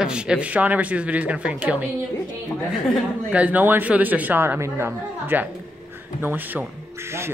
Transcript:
If Sean ever sees this video, he's gonna freaking kill me. Guys, no one show this to Sean. I mean, Jack. No one's showing. Shit.